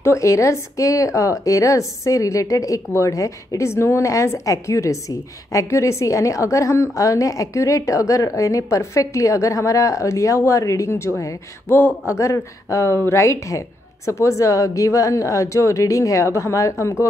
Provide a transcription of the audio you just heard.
तो एरर्स से रिलेटेड एक वर्ड है, it is known as accuracy. Accuracy यानी अगर हम यानी एक्यूरेट अगर यानी परफेक्टली अगर हमारा लिया हुआ रीडिंग जो है वो अगर राइट है, सपोज गिवन जो रीडिंग है, अब हमको।